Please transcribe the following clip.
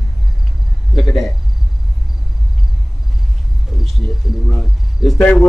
Look at that. Oh shit, let me run. This thing will.